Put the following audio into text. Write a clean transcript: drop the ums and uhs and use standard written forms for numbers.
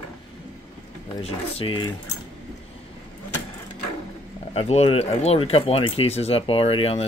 As you can see, I've loaded a couple hundred cases up already on